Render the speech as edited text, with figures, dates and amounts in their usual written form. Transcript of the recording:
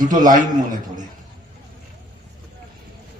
দুটো লাইন মনে পড়ে।